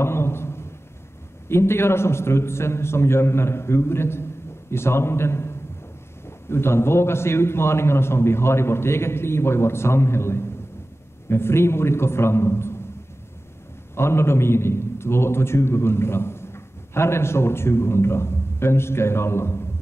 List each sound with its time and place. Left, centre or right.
0.0 s a sound: left
1.5 s a man's voice: left
13.9 s a man's voice: left